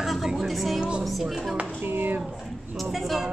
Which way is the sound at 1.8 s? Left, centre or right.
Right.